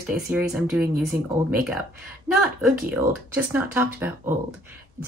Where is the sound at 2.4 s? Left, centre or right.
Centre.